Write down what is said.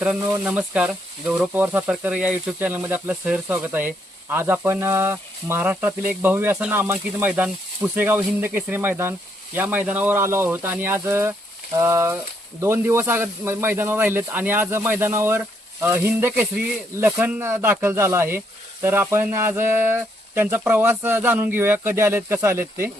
मित्रांनो नमस्कार, गौरव पवार सातारकर या यूट्यूब चॅनलमध्ये आपलं सहर स्वागत आहे. आज आपण महाराष्ट्रातील एक भव्य असं नामांकित मैदान पुसेगाव हिंद केसरी मैदान या मैदानावर आलो आहोत आणि आज 2 दिवस मैदानावर राहिलेत आणि आज मैदानावर हिंद केसरी लखन दाखल झाला आहे. तर आपण आज त्यांचा प्रवास जाणून घेऊया, कधी आलेत, कसं आलेत ते.